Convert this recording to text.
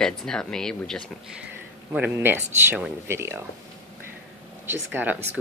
Bed's not made, we just would have missed showing the video. Just got up and scooped.